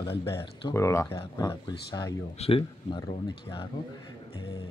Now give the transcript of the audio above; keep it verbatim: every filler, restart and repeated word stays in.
Adalberto, Quello là. Che ha quella, Ah. quel saio Sì. marrone chiaro. Eh,